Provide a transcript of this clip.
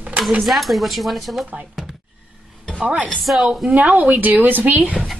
Is exactly what you want it to look like. All right, so now what we do is we